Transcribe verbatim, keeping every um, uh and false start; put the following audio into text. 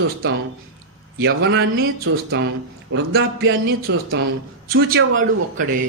చూస్తాం, యవ్వనాన్ని చూస్తాం, వృద్ధాప్యాన్ని చూస్తాం. చూచేవాడు ఒక్కడే.